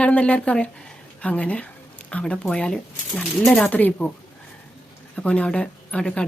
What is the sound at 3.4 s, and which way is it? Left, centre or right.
Speech, centre.